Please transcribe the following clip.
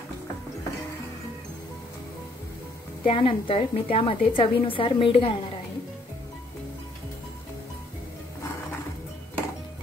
त्यानंतर मी त्यामध्ये चवीनुसार मीठ घालणार आहे.